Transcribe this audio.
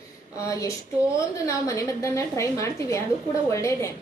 ಎಷ್ಟೊಂದು ನಾವು ಮನೆಮದ್ದನ್ನು ಟ್ರೈ ಮಾಡ್ತೀವಿ, ಅದು ಕೂಡ ಒಳ್ಳೆಯದೇ.